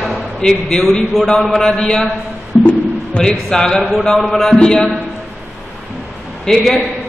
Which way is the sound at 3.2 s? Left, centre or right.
Left.